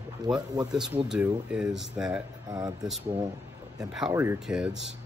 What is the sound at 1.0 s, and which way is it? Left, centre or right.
Speech, centre.